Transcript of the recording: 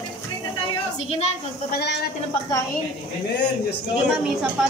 Sige na, magpapadala natin ng pagkain. Amen. Yes, Sige, mami, sa.